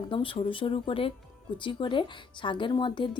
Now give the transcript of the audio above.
একদম সরু সরু করে কুচি করে শাকের মধ্যে।